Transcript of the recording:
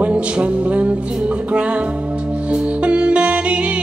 Went trembling through the ground, and many.